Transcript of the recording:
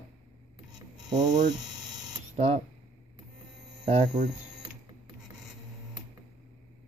Forward, stop, backwards.